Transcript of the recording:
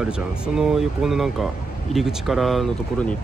あるじゃん。その横のなんか入り口からのところに。